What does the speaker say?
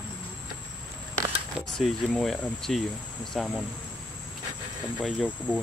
ស៊ីជាមួយ MG ភាសាមុនដើម្បីយកក្បួន។